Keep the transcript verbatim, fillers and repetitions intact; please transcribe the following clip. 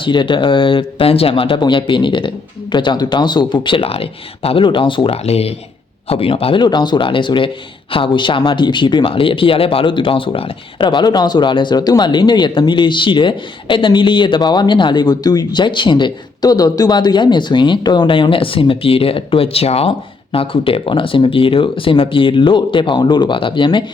ရှိတဲ့အဲပန်းခြံမှာဓာတ်ပုံရိုက်ပေးနေတဲ့အတွက်ကြောင့်သူတောင်းဆိုဖို့ဖြစ်လာတယ်။ဘာဖြစ်လို့တောင်းဆိုတာလဲ။ဟုတ်ပြီနော်။ဘာဖြစ်လို့တောင်းဆိုတာလဲဆိုတော့ဟာကိုရှာမှဒီအဖြေတွေ့မှာလေ။အဖြေကလည်းဘာလို့သူတောင်းဆိုတာလဲ။အဲ့တော့ဘာလို့တောင်းဆိုတာလဲဆိုတော့သူ့မှာလေးနှစ်ရဲ့သမီးလေးရှိတယ်။အဲ့သမီးလေးရဲ့သဘာဝမျက်နှာလေးကိုသူရိုက်ချင်တယ်။သို့တော့သူပါသူရိုက်မယ်ဆိုရင်တော်ရုံတန်ရုံနဲ့အဆင်မပြေတဲ့အတွက်ကြောင့်နောက်ခုတဲ့ပေါ့နော်အဆင်မပြေလို့အဆင်မပြေလို့တဲ့ဖောင်လို့လို့ပါသာပြန်မယ်။